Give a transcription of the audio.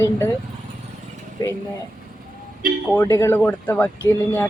ഉണ്ട്. പിന്നെ കോടികൾ കൊടുത്ത വക്കീലിനെ.